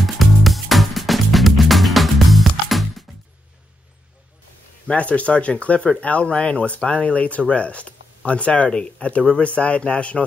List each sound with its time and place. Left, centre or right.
0.0 s music: centre
4.8 s speech: left